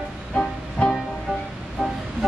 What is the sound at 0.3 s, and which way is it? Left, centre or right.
Music, centre.